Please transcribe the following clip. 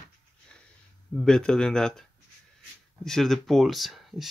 Better than that. These are the poles.